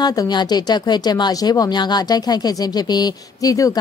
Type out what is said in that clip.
501တပ်ခွဲ1မှရဲဘော်များကတိုက်ခိုက်ခဲ့ခြင်းဖြစ်ပြီးပြည်သူ့